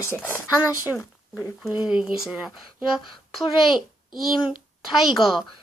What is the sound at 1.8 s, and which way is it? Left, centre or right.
Speech, centre.